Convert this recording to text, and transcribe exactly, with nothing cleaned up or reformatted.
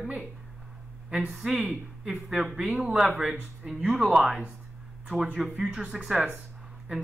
Me and see if they're being leveraged and utilized towards your future success. And